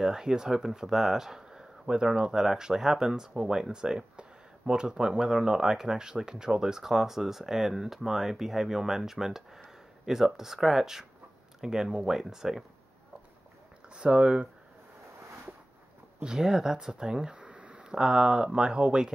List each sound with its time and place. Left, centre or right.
0.0 s speech: centre
13.8 s speech: right
16.2 s speech: centre